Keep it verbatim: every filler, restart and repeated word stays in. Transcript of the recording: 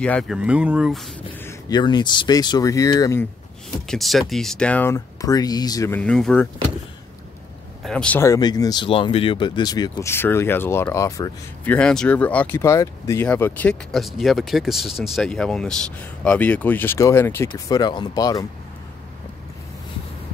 You have your moonroof. You ever need space over here, I mean, you can set these down, pretty easy to maneuver. And I'm sorry I'm making this a long video, but this vehicle surely has a lot to offer. If your hands are ever occupied, then you have a kick, uh, you have a kick assistance that you have on this uh, vehicle. You just go ahead and kick your foot out on the bottom.